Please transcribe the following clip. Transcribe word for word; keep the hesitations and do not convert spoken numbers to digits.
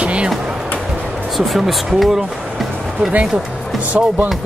Isso, filme escuro. Por dentro, só o banco.